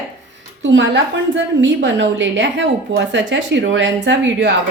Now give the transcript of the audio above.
तुम्हाला पण जर मी बनवलेल्या ह्या उपवासाच्या शिरोळ्यांचा व्हिडिओ आवडला.